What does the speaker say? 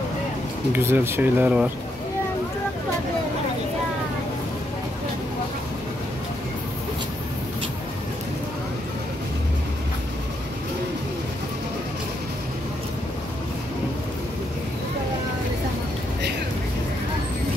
Güzel şeyler var.